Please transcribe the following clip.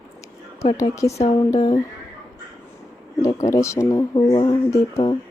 ಪಟಾಕಿ sound, decoration, ಹೂವು, ದೀಪ.